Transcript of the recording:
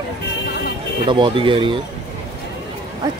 बेटा बहुत ही गहरी है।